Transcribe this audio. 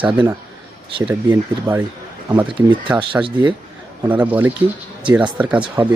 যাবে না, সেটা বিএনপির বাড়ি। আমাদেরকে মিথ্যা আশ্বাস দিয়ে ওনারা বলে কি যে রাস্তার কাজ হবে।